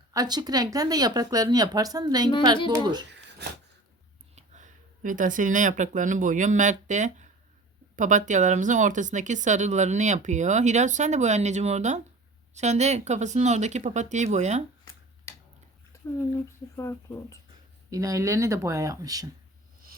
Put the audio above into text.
Açık renkten de yapraklarını yaparsan rengi farklı Bence de. olur. Evet, Aselina yapraklarını boyuyor. Mert de papatyalarımızın ortasındaki sarılarını yapıyor. Hira sen de boya anneciğim oradan. Sen de kafasının oradaki papatyayı boya. Tamam, hepsi farklı oldu. Yine ellerini de boya yapmışsın.